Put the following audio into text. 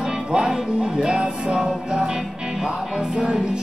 Войны я солдат, мама.